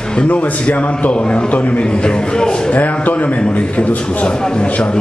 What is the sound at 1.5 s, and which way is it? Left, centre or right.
Speech, left.